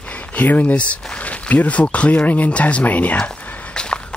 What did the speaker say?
Here in this beautiful clearing in Tasmania.